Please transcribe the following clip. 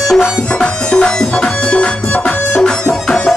(no speech)